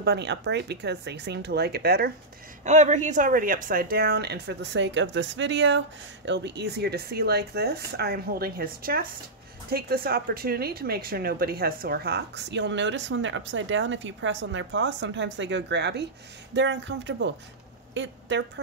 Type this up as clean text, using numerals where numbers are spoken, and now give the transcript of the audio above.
Bunny upright because they seem to like it better. However, he's already upside down, and for the sake of this video, it'll be easier to see like this. I am holding his chest. Take this opportunity to make sure nobody has sore hocks. You'll notice when they're upside down, if you press on their paw, sometimes they go grabby. They're uncomfortable. They're